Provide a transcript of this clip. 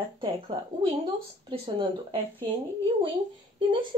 A tecla Windows, pressionando Fn e Win, e nesse